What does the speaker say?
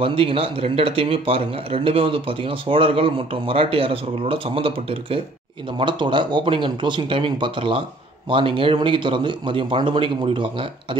வந்தீங்கன்னா இந்த ரெண்டு இடத்தையுமே பாருங்கள். ரெண்டுமே வந்து பார்த்தீங்கன்னா சோழர்கள் மற்றும் மராட்டிய அரசர்களோட சம்மந்தப்பட்டு இருக்குது. இந்த மடத்தோட opening and closing timing பார்த்துடலாம். மார்னிங் 7 மணிக்கு திறந்து மதியம் 12 மணிக்கு மூடிடுவாங்க. அதே.